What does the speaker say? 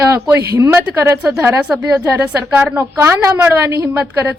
કોઈ હિંમત કરે છે, ધારાસભ્ય જ્યારે સરકારનો કાન મળવાની હિંમત કરે.